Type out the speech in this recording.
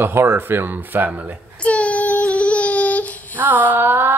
A horror film family. Aww.